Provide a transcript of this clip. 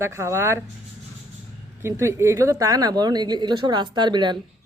খাবার। কিন্তু এগুলো তো তা না, বরং এগুলো সব রাস্তার বিড়াল।